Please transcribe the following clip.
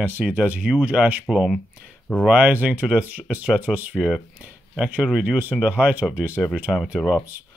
Can see there's huge ash plume rising to the stratosphere, actually reducing the height of this every time it erupts.